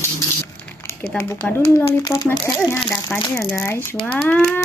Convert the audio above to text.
Kita buka dulu lollipop ngeceknya ada apa aja ya guys. Wow.